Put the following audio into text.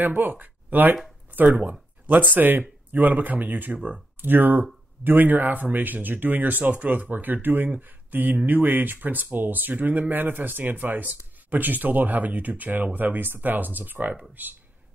Book. All right, third one. Let's say you want to become a YouTuber. You're doing your affirmations, you're doing your self-growth work, you're doing the new age principles, you're doing the manifesting advice, but you still don't have a YouTube channel with at least 1,000 subscribers.